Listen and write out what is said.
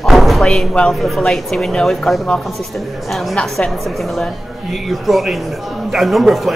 Or playing well for the full 80, we know we've got to be more consistent, and that's certainly something we learn. You've brought in a number of players.